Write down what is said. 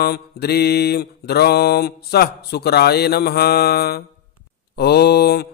द्रीं द्रौं सः शुक्राय नमः। ॐ।